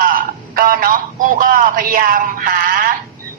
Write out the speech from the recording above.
ก็เนาะกู้ก็พยายามหา